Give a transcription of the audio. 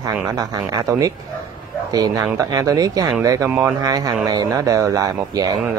Thằng nó là thằng Atonic. Thì thằng Atonic với thằng Decamon, hai thằng này nó đều là một dạng.